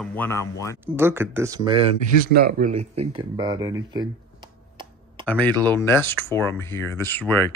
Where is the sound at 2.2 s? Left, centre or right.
Right; by 4.1 s centre.